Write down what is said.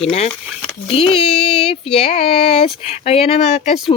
Na gift. Yes. Ayan na mga.